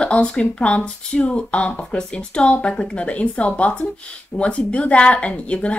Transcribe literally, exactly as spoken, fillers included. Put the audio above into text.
The on-screen prompt to, um, of course, install by clicking on the install button. Once you do that, and you're gonna